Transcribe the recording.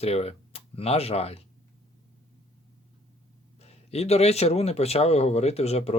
На жаль. І, до речі, руни почали говорити вже про